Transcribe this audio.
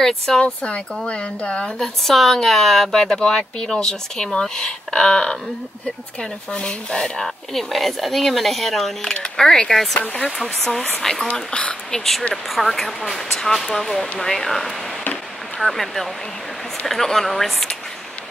It's SoulCycle, and that song by the Black Beatles just came on. It's kind of funny, but anyways, I think I'm gonna head on in. Alright guys, so I'm back from SoulCycle, and made sure to park up on the top level of my apartment building here because I don't want to risk